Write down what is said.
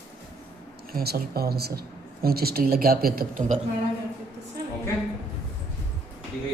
ಹ್ಞೂ, ಸ್ವಲ್ಪ ಹೌದು ಸರ್. ಮುಂಚೆ ಇಷ್ಟು ಇಲ್ಲ, ಗ್ಯಾಪ್ ಇತ್ತು ತುಂಬ. ಭಾಳ ಗ್ಯಾಪ್ ಇತ್ತು ಸರ್. ಓಕೆ, ಈಗ.